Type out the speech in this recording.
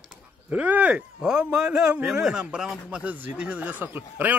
Ρε, αμάνα μου, ρε. Πέ μου έναν πράγμα που μας ζητήσετε και σας το... Ρε,